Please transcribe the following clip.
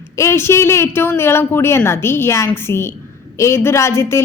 ഏഷ്യയിലെ ഏറ്റവും നീളം കൂടിയ നദി യാങ്സി. ഏതു രാജ്യത്തെ